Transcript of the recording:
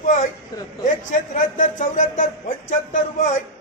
रुपये, 173, 74, 75 रुपये.